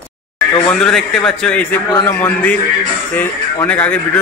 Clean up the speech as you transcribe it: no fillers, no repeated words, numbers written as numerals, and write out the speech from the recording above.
তো বন্ধুরা দেখতে পাচ্ছ এই যে পুরনো মন্দির, সে অনেক আগে ভিডিও।